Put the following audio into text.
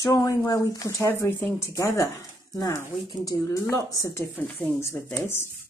Drawing where we put everything together. Now we can do lots of different things with this.